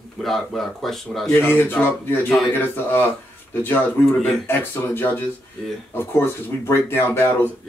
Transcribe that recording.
Without question, without he hit you up, yeah, trying to get us the judge. We would have been excellent judges. Yeah. Of course, because we break down battles.